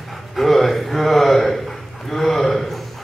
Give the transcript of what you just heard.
Good, good, good.